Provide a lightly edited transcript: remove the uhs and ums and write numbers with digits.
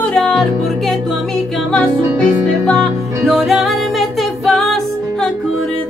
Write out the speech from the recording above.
Llorar porque tú a mí jamás supiste valorarme, te vas a acordar.